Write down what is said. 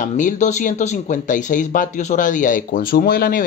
1256 vatios hora día de consumo de la nevera.